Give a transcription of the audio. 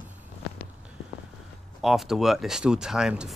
After work, there's still time to